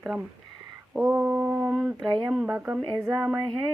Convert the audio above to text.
Om Tryambakam యజామహే.